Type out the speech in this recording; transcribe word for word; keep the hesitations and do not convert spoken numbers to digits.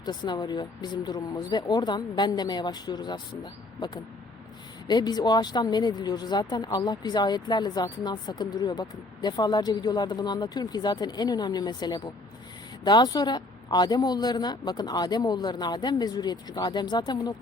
Noktasına varıyor bizim durumumuz ve oradan ben demeye başlıyoruz aslında. Bakın. Ve biz o ağaçtan men ediliyoruz. Zaten Allah bizi ayetlerle zatından sakındırıyor. Bakın. Defalarca videolarda bunu anlatıyorum ki zaten en önemli mesele bu. Daha sonra Ademoğullarına, bakın Ademoğullarına, Adem ve zürriyeti. Çünkü Adem zaten bu